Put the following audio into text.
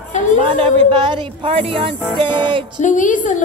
Come on, everybody, party on stage. Louisa.